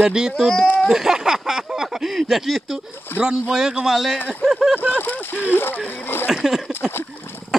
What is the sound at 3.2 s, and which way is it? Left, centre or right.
Speech, centre.